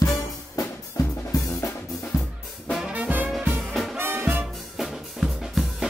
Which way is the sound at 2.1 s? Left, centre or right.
Left.